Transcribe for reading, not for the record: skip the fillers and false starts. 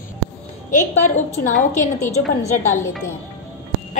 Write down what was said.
एक बार उपचुनावों के नतीजों पर नजर डाल लेते हैं।